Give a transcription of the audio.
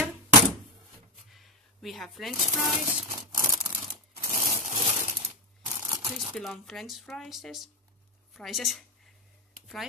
We have French fries. Crispy long French fries. Fries.